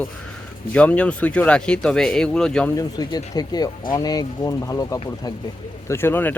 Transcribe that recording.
জমজম সুইচও রাখি, তবে এগুলো জমজম সুইচের থেকে অনেক গুণ ভালো কাপড় থাকবে। তো চলুন এটা।